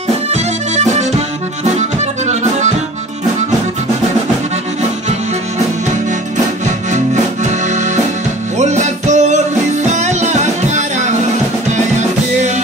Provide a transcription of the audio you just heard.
Con la sonrisa en la cara, ella siempre.